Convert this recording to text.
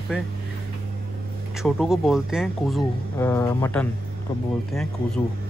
पे छोटू को बोलते हैं कुजू, मटन को बोलते हैं कुजू।